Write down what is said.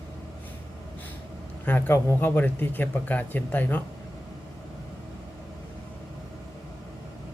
596 เขาบ่ได้ตีแค่ประกาศเขียนใต้เนาะ